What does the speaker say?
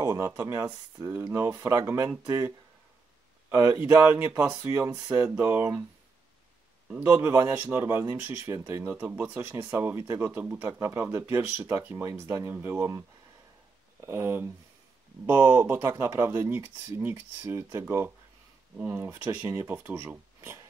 Natomiast no, fragmenty idealnie pasujące do odbywania się normalnej mszy świętej. No to było coś niesamowitego, to był tak naprawdę pierwszy taki moim zdaniem wyłom, bo tak naprawdę nikt tego wcześniej nie powtórzył.